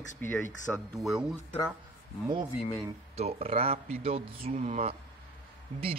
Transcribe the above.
Xperia XA2 Ultra, movimento rapido, zoom.